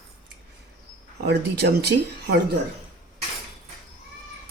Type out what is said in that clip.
અડધી ચમચી હળદર.